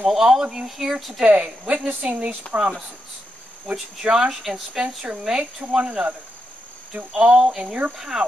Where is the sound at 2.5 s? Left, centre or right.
Right.